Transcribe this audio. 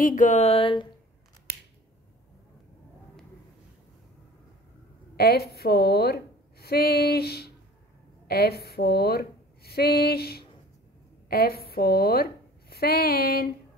Eagle. F for fish. F for fish. F for fan.